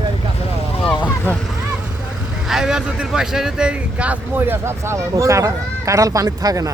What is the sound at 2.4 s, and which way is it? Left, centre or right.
Speech, centre.